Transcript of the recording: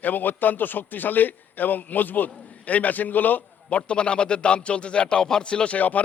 এবং অত্যন্ত শক্তিশালী এবং মজবুত। এই মেশিনগুলো বর্তমানে আমাদের দাম চলতেছে, একটা অফার ছিল, সেই অফার।